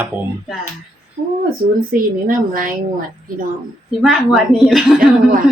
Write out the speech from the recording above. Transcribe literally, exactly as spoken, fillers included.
ผม จ้า โอ้ศูนย์สี่นี่นำหลายงวดพี่น้อง สิมางวดนี้ล่ะ จังหวะ